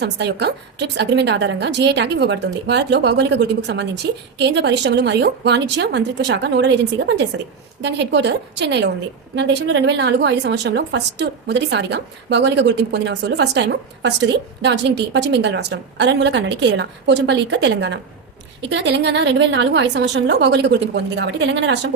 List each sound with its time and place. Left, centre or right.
0.0 s a woman's voice: right